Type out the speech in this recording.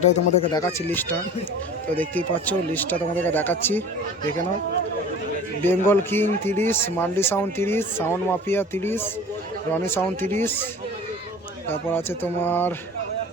এটাই তোমাদেরকে দেখাচ্ছি লিস্টটা। তো দেখতেই পাচ্ছ লিস্টটা তোমাদেরকে দেখাচ্ছি, দেখে নাও। Bengal king 30, mandi sound 30, sound mafia 30, Roni sound 30, তারপর আছে তোমার।